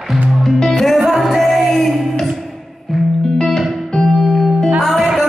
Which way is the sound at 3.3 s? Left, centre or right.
Centre.